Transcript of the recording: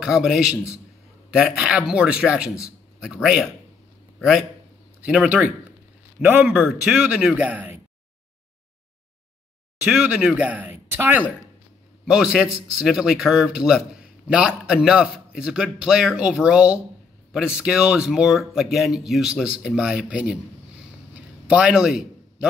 Combinations that have more distractions, like Rhea, right? See, number 3. Number 2, the new guy. Two, the new guy, Tyler. Most hits significantly curved to the left. Not enough. He's a good player overall, but his skill is more, again, useless in my opinion. Finally,